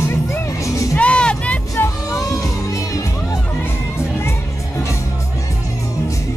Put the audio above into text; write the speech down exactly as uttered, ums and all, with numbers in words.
Yeah, that's the movie.